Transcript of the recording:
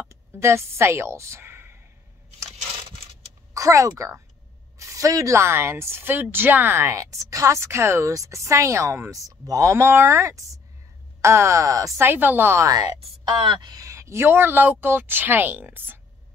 The sales. Kroger, Food Lions, Food Giants, Costco's, Sam's, Walmart's, Save-A-Lots, your local chains.